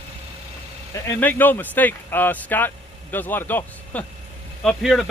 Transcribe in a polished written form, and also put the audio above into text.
And make no mistake, Scott does a lot of dogs. Up here in the